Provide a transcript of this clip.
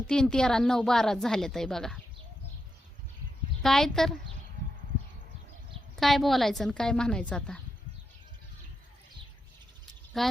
3 13 9 12 झाले आहे बघा. काय तर काय बोलायचं आणि काय म्हणायचं आता. काय?